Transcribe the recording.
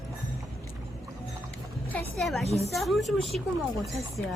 찰스야 맛있어? 숨 좀 쉬고 먹어, 찰스야.